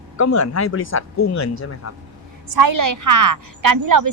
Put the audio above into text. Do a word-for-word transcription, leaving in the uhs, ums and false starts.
ก็เหมือนให้บริษัทกู้เงินใช่ไหมครับ ใช่เลยค่ะ การที่เราไป